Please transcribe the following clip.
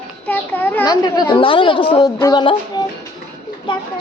নানুর একটু দিবা না?